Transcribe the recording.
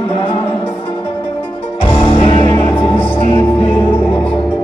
Mouth. And I steep hills.